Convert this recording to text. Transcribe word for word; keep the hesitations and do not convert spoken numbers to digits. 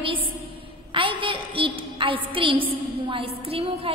I will eat ice creams. હું આઈસ્ક્રીમો.